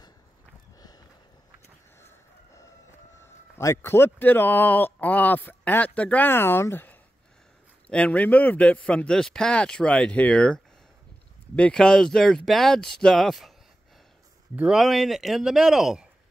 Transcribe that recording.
I clipped it all off at the ground and removed it from this patch right here because there's bad stuff growing in the middle.